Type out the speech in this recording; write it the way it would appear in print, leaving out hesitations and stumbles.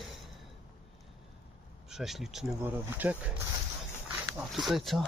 Prześliczny borowiczek. A tutaj co?